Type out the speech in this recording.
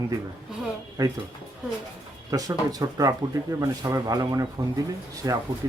দিবে। হ্যাঁ। এই তো। হুম। দর্শক, এই ছোট্ট আপুটিকে মানে সবাই ভালো মনে ফোন দিলে সে আপুটি।